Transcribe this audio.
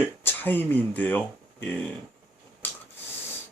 차임인데요. 예.